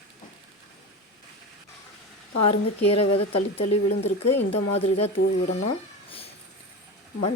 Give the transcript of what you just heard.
பாருங்கள், கீரை விதை தள்ளி தள்ளி விழுந்திருக்கு. இந்த மாதிரி தான் தூவி விடணும்.